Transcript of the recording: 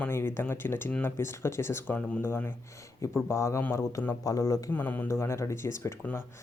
మనం ఈ విధంగా చిన్న చిన్న పీసులుగా చేసేసుకోవాలండి ముందుగానే. ఇప్పుడు బాగా మరుగుతున్న పాలలోకి మనం ముందుగానే రెడీ చేసి పెట్టుకున్న.